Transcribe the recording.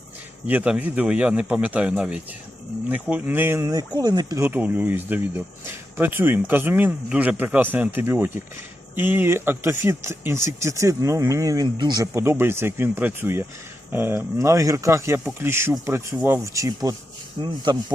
Є там відео, я не пам'ятаю навіть. Ніколи не підготовлююсь до відео. Працюємо. Казумін — дуже прекрасний антибіотик. І Актофіт інсектицид, ну, мені він дуже подобається, як він працює. На огірках я по кліщу працював чи по, ну, там, по